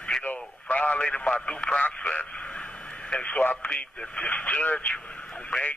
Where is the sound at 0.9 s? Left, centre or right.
Left.